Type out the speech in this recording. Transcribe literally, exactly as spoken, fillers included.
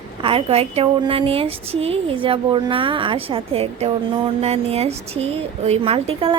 আর কয়েকটা ওড়না নিয়ে আসছি, হিজাব ওড়না, আর সাথে একটা অন্য ওড়না নিয়ে আসছি, ওই মাল্টি কালার।